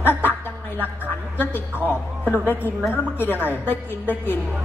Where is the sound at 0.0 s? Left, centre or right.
Left.